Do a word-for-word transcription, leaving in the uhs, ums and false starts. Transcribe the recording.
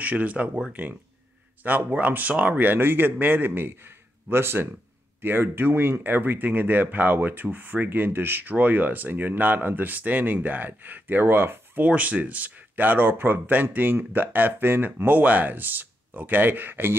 Shit is not working. It's not work. I'm sorry. I know you get mad at me. Listen, they are doing everything in their power to friggin' destroy us, and you're not understanding that. There are forces that are preventing the effing M O A S, okay? And you